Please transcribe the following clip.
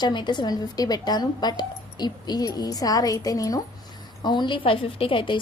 Time అయితే 750 పెట్టాను, but ఈసారి అయితే నేను ఓన్లీ 550కి అయితే.